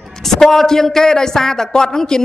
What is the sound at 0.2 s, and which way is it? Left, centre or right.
A man's voice, centre.